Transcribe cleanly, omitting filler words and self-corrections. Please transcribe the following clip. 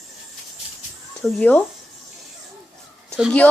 저기요? 저기요?